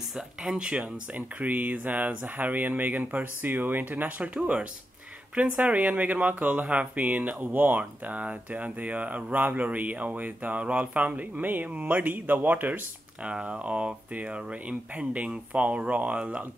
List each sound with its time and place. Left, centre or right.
0.1 s speech: centre; by 12.8 s right
13.2 s speech: centre